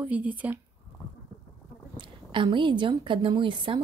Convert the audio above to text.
Увидите. А мы идем к одному из самых